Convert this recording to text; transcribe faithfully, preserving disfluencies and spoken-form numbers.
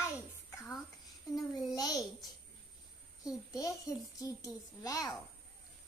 Wise cock in the village. He did his duties well.